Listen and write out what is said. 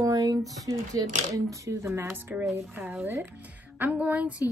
Going to dip into the Masquerade palette. I'm going to